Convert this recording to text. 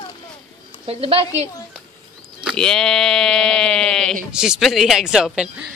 Put in the bucket. Yay! She's putting the eggs open.